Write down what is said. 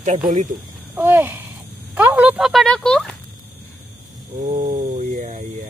Cebol itu. Weh, kau lupa padaku? Oh iya.